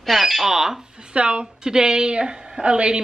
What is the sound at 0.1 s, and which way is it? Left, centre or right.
Speech, centre.